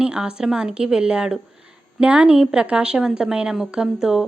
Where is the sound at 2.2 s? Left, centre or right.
Centre.